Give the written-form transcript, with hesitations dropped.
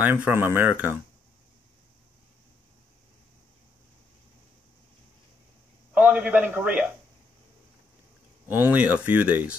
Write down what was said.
I'm from America. How long have you been in Korea? Only a few days.